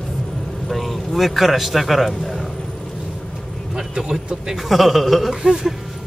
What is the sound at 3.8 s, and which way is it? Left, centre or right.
Vehicle, centre.